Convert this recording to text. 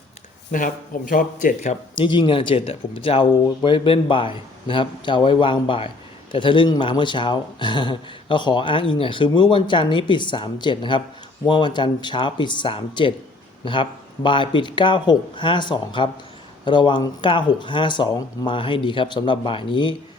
นะครับผมชอบ 7 ครับ จริงๆอ่ะ7ผมจะเอาไว้เล่นบ่ายนะครับจะเอาไว้วางบ่าย แต่ทะลึ่งมาเมื่อเช้า ก็ขออ้างอิงหน่อยคือเมื่อวันจันทร์นี้ปิด 37 นะครับเมื่อวันจันทร์เช้าปิด 37 นะครับบ่ายปิด 9652 ครับ ระวัง 9652 มาให้ดีครับสำหรับบ่ายนี้